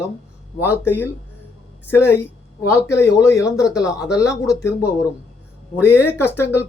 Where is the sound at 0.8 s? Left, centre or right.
Centre.